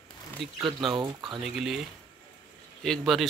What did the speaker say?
दिक्कत ना हो खाने के लिए। एक बार।